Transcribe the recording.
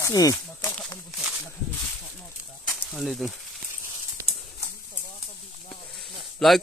A ni ding. Lai.